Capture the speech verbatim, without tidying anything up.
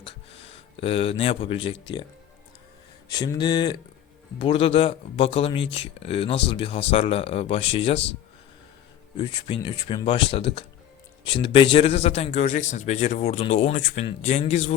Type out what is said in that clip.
E, ne yapabilecek diye. Şimdi burada da bakalım ilk e, nasıl bir hasarla e, başlayacağız. üç bin üç bin başladık. Şimdi beceride zaten göreceksiniz. Beceri vurduğunda on üç bin Cengiz.